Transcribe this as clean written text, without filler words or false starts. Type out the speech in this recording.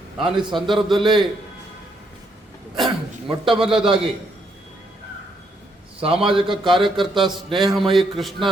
ನಾನು ಈ ಸಂದರ್ಭದಲ್ಲಿ ಮೊಟ್ಟ ಮೊದಲದಾಗಿ ಸಾಮಾಜಿಕ ಕಾರ್ಯಕರ್ತ ಸ್ನೇಹಮಯಿ ಕೃಷ್ಣ.